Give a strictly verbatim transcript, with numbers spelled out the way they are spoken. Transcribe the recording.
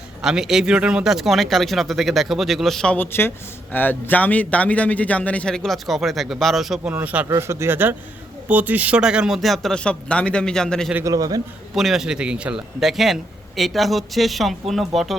আমি এই ভিডিওটার মধ্যে আজকে অনেক কালেকশন আপনাদেরকে দেখাবো, যেগুলো সব হচ্ছে দামি দামি দামি যে জামদানি শাড়িগুলো আজকে অফারে থাকবে বারোশো, পনেরোশো, আঠারোশো, দুই হাজার, পঁচিশশো টাকার মধ্যে আপনারা সব দামি দামি জামদানি শাড়িগুলো পাবেন পূর্ণিমা শাড়ি থেকে ইনশাল্লাহ। দেখেন, এটা হচ্ছে সম্পূর্ণ বটল।